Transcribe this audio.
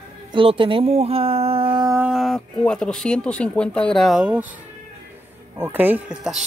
Lo tenemos a 450 grados. Ok, está.